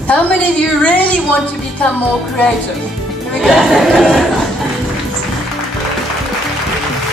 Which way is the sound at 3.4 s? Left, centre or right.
Centre.